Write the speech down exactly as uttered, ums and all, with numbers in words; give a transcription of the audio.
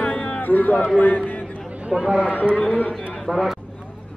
কিন্তু আপনি কথা রাখেননি।